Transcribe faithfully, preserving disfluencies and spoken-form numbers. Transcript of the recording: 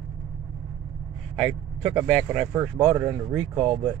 I took it back when I first bought it under recall, but